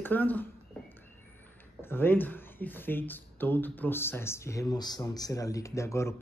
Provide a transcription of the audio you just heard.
Secando, tá vendo? E feito todo o processo de remoção de cera líquida. Agora o